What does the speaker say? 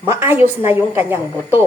Maayos na yung kanyang buto.